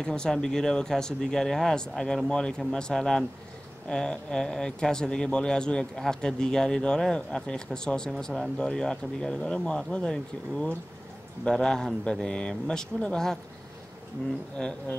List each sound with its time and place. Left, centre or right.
0.0 s speech: centre
14.6 s speech: centre